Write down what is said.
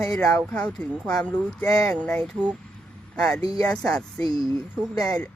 ให้เราเข้าถึงความรู้แจ้งในทุก อริยสัจสี่ทุกใน